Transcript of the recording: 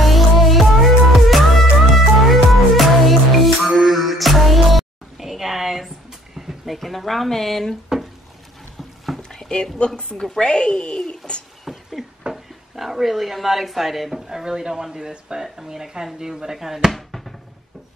Hey guys, making the ramen. It looks great. Not really, I'm not excited. I really don't want to do this, but I mean, I kind of do, but I kind of don't.